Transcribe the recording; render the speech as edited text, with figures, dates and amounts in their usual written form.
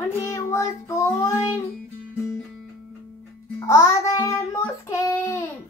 When he was born, all the animals came.